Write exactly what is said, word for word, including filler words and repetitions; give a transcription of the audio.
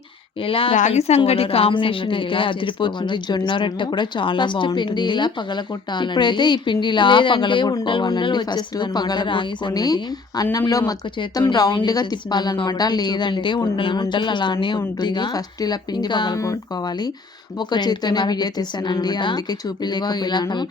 ఎలా రాగి సంగటి కాంబినేషన్ అయితే అదిరిపోతుంది. జొన్న రొట్టె కూడా చాలా బాగుంటుంది. ఇలా పగలగొట్టాలి. ఇప్పుడైతే ఈ పిండి ఇలా పగలగొట్టుకోవాలండి. ఫస్ట్ పగలగొట్టుకొని అన్నంలో మొత్తం రౌండ్గా తిప్పాలన్నమాట. లేదంటే ఉండలు ఉండలు అలానే ఉంటుంది. ఫస్ట్ ఇలా పిండి పగలగొట్టుకోవాలి. ఒక చేత్తోనే వీడియో తీసానండి, అందుకే చూపించలేకపోయాను.